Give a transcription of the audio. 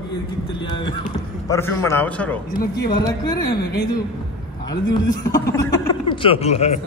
ये कितने लिया है? परफ्यूम बनाओ छोरो। इसमें की भर रखा है मैं कहीं तो हल्दी उल्दी चल रहा है।